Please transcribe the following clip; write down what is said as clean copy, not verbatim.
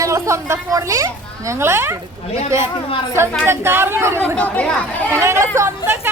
ഞങ്ങളെ സ്വന്തം ഫോണില് ഞങ്ങള് മറ്റേ സ്വന്തം കാറിൽ വരുന്നു. ഞങ്ങളെ സ്വന്തം.